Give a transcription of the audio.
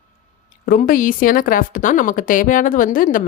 ரொம்ப ஈஸியான கிராஃப்ட் தான். நமக்கு தேவையானது வந்து இந்த